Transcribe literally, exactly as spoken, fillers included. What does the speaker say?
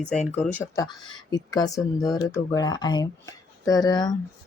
Design करू शकता, इतका सुंदर तो गळा आहे. तर.